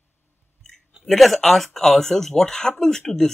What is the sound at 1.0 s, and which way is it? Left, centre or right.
Speech, centre.